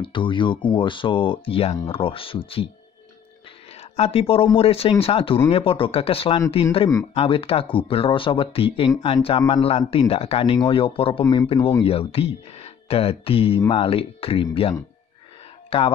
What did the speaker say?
Daya kuwasa Yang Roh Suci. Ati para murid sing sadurunge padha kekes lan tintrim awit kagubel rasa wedi ing ancaman lan tindakane ngaya para pemimpin wong Yahudi dadi malik grimbyang.